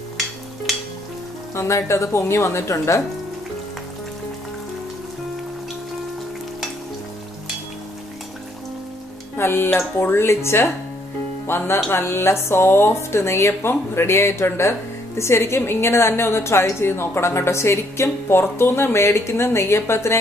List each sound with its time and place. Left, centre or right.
1.5 s speech: left
9.4 s speech: left